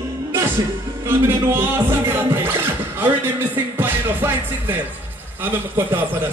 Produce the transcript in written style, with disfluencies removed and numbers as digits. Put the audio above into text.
Dash it. Cause I don't know how song you play. I already missing pan, you know, find signals. I'm gonna cut off of that.